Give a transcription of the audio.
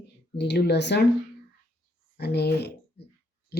લીલું લસણ અને.